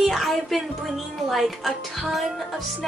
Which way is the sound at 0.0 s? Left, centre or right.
Centre.